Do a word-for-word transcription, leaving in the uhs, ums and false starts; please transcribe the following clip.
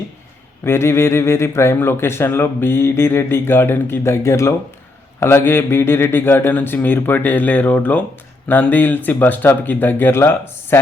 Very very very prime లొకేషన్లో, బీడీ రెడ్డి గార్డెన్కి దగ్గరలో, అలాగే బీడీ రెడ్డి గార్డెన్ నుంచి మీర్పేట వెళ్ళే రోడ్లో, నంది హిల్స్ బస్ స్టాప్కి దగ్గరలో.